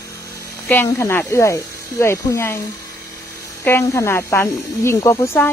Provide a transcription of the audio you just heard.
แกร่งขนาดเอื้อย เอื้อยผู้ใหญ่ แกร่งขนาดปานยิ่งกว่าผู้ชาย